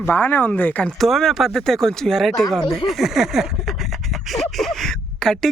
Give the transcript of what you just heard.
బాగానే ఉంది, కానీ తోమే పద్ధతే కొంచెం వెరైటీగా ఉంది. కటింగ్.